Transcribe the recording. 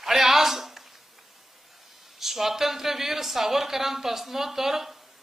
आणि आज स्वातंत्र्यवीर सावरकरांपासनं तर.